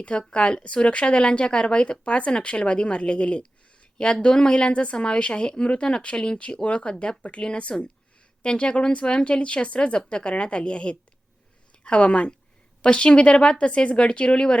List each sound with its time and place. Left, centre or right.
0.1 s speech: left
4.9 s a woman's voice: left
7.2 s a woman's voice: left
13.7 s a woman's voice: left
13.9 s speech: left